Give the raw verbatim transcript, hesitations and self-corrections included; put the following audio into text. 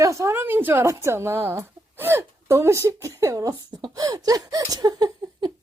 사람인 줄 알았잖아. 너무 쉽게 열었어.